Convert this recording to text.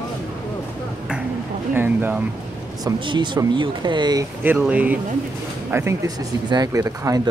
And some cheese from UK, Italy. I think this is exactly the kind